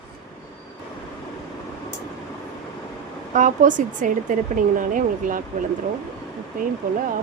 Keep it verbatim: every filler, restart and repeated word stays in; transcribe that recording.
Opposite side திருப்பினீங்கனாலே உங்களுக்கு lock விழுந்துடும். எப்பயும் போல்.